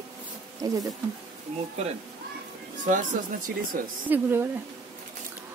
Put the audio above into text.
এই যে দেখুন। মুভ করেন। সয়া সস না চিলি সস? ঘুরে বেড়ায়।